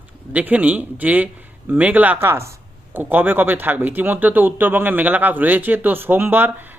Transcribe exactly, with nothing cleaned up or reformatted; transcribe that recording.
দেখে নিই যে মেঘলা আকাশ কবে কবে থাকবে। ইতিমধ্যে তো উত্তরবঙ্গে মেঘলা আকাশ রয়েছে। তো সোমবার।